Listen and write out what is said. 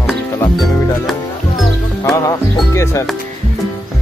हम तलापिया में भी डालेंगे। हाँ हाँ, ओके सर।